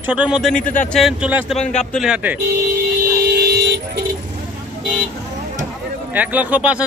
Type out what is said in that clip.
ছোটোর মধ্যে নিতে যাচ্ছেন চলে আসতে পারেন গাবতলী হাটে। 1,05,000।